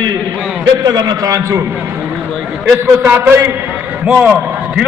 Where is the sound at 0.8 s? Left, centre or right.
Right.